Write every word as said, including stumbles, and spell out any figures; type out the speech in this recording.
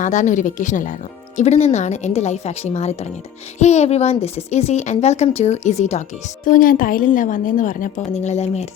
സാധാരണ ഒരു വെക്കേഷൻ അല്ലായിരുന്നു. ഇവിടെ നിന്നാണ് എന്റെ ലൈഫ് ആക്ച്വലി മാറി തുടങ്ങിയത്. Hey everyone, this is Easy and welcome to Easy Talkies. So ഞാൻ തായ്ലൻഡിലാണ് വന്നതെന്ന് പറഞ്ഞപ്പോൾ നിങ്ങളെല്ലാം വിചാരിച്ചു.